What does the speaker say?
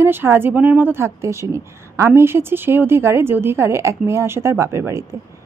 এখানে সারা জীবনের মতো থাকতে আসিনি, আমি এসেছি সেই অধিকারে যে অধিকারে এক মেয়ে আসে তার বাপের বাড়িতে।